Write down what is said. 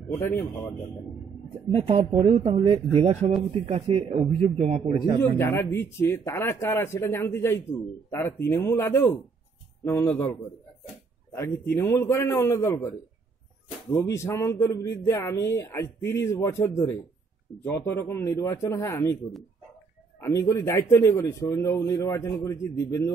ওটা নিয়ে ভাবার দরকার নেই। না, তারপরেও তাহলে জেলা সভাপতির কাছে অভিযোগ জমা পড়েছে। অভিযোগ যারা দিচ্ছে তারা কারা সেটা জানতে চাই তো। তারা তৃণমূল আদৌ না অন্য দল করে? তারা কি তৃণমূল করে না অন্য দল করে? রবি সামন্তর বিরুদ্ধে আমি আজ 30 বছর ধরে যত রকম নির্বাচন হয় আমি করি, দায়িত্ব নিয়ে করি। শুভেন্দুবাবু নির্বাচন করেছি, দিব্যেন্দু।